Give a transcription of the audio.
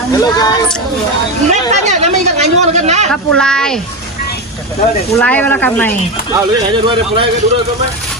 Hello guys. Ingat tanya nama ingat nganyur kan nak? Ka pulai. Pulai bala kami. Ah, lu hanya dua ada pulai ke dua tu mah.